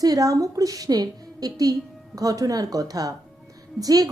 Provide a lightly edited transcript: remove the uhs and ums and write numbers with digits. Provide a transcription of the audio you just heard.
শ্রীরামকৃষ্ণের একটি ঘটনার কথা, যে।